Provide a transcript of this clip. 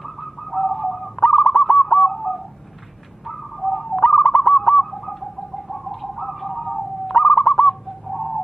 (no speech)